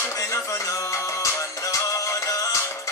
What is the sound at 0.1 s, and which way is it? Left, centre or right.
Music, left.